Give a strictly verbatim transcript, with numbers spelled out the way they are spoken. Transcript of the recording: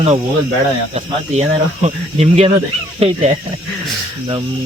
ನಾವು ಹೋಗೋದು ಬೇಡ. ಅಕಸ್ಮಾತ್ ಏನಾರು ನಿಮ್ಗೇನೋ ಐತೆ ನಮ್ಮ.